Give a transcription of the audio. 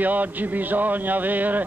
Oggi bisogna avere.